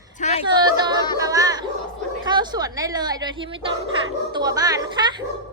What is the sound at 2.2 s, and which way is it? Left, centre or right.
A woman's voice, centre.